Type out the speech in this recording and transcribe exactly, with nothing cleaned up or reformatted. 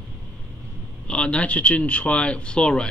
Uh, nitrogen trifluoride.